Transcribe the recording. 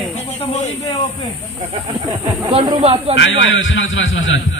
Tuan rumah, tuan rumah. Ayo, ayo, semangat, semangat, semangat, semangat.